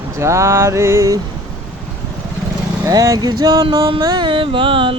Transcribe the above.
যারে এক জনমে ভালো।